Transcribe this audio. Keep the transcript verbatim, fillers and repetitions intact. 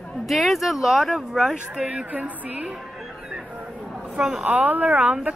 There's a lot of rush there, you can see from all around the